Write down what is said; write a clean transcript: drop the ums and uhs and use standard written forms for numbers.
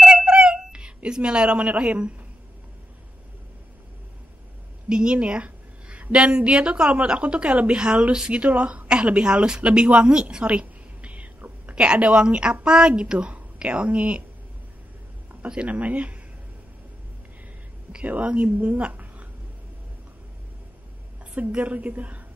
Bismillahirrahmanirrahim. Dingin ya. Dan dia tuh kalau menurut aku tuh kayak lebih halus gitu loh. Lebih halus, lebih wangi, sorry. Kayak ada wangi apa gitu. Kayak wangi apa sih namanya? Kayak wangi bunga. Seger gitu.